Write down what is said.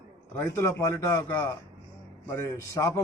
రైతుల పాలిట ఒక మరి శాపం.